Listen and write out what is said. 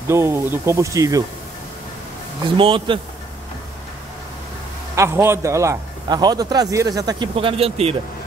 Do combustível desmonta. A roda, olha lá, a roda traseira já tá aqui pra colocar na dianteira.